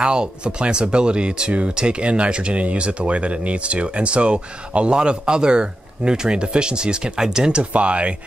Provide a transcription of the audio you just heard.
Out the plant's ability to take in nitrogen and use it the way that it needs to. And so a lot of other nutrient deficiencies can identify